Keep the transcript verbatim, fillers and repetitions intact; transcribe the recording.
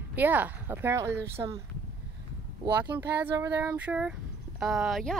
Yeah, apparently there's some walking paths over there, I'm sure. Uh, yeah.